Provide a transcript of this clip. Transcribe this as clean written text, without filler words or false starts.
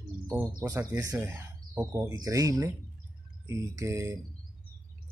Cosa que es poco y creíble y que.